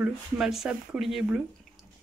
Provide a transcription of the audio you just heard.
Bleu, Malsab collier bleu.